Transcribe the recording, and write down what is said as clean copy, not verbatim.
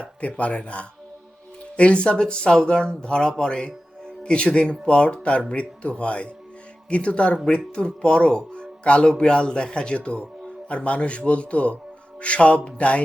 থাকতে পারে না। এলিজাবেথ সাউদার্ন ধরা পড়ে, কিছুদিন পর তার মৃত্যু হয়। কিন্তু তার মৃত্যুর পরও কালো বিড়াল দেখা যেত, আর মানুষ বলতো সব ডাইনি।